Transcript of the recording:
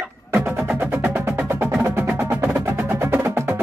(no speech)